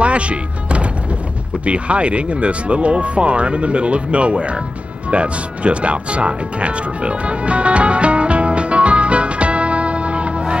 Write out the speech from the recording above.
Flashy would be hiding in this little old farm in the middle of nowhere. That's just outside Castroville.